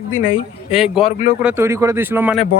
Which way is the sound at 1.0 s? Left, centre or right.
Left.